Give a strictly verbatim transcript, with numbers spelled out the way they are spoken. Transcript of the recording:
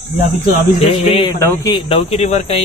ये अभी तो अभी ये ये डौकी डौकी रिवर का।